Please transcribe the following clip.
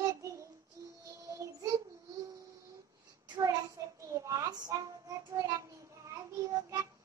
दिल की ये ज़मीं, थोड़ा सा तेरा सा होगा, थोड़ा मेरा भी होगा।